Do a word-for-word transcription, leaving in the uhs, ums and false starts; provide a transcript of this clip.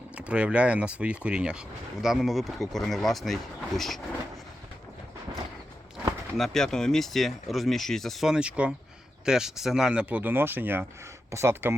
проявляє на своїх коріннях. В даному випадку кореневласний кущ. На п'ятому місці розміщується сонечко, теж сигнальне плодоношення, посадка.